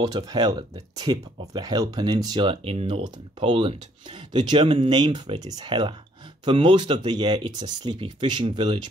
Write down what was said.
Port of Hel at the tip of the Hel Peninsula in northern Poland. The German name for it is Hela. For most of the year, it's a sleepy fishing village.